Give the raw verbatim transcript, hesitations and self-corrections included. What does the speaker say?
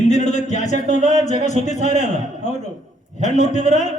ಹಿಂದಿನ ಹಿಡಿದು ಕ್ಯಾಸೆಟ್ ಅದ, ಜಗ ಸುದ್ದಿ ಸಾರಿ ಅದ. ಹೌದು. ಹೆಣ್ಣು ಹುಟ್ಟಿದ್ರ.